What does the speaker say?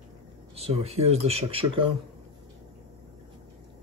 So here's the shakshuka.